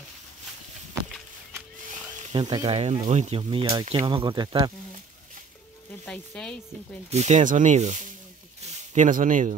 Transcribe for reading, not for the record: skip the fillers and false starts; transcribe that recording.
¿Quién está cayendo? Uy, Dios mío, ¿a quién vamos a contestar? 36, 50. ¿Y tiene sonido? ¿Tiene sonido?